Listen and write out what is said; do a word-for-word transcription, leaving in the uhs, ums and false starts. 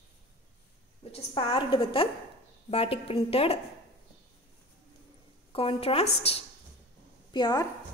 which is paired with a batik printed contrast pure.